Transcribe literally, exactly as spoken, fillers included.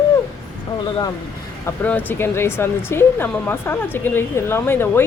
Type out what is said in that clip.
அவ்வளோதான். அப்புறம் chicken rice வந்துச்சு. நம்ம மசாலா சிக்கன் ரைஸ் இல்லாமல் இந்த ஒயிட்.